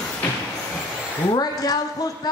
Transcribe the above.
Right now, the close.